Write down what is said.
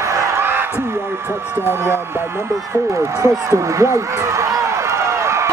2-yard touchdown run by number 4, Tristan White.